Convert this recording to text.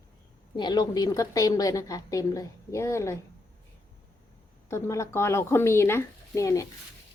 เนี่ยลงดินก็เต็มเลยนะคะ เต็มเลย เยอะเลย ต้นมะละกอเราก็มีนะเนี่ยเนี่ย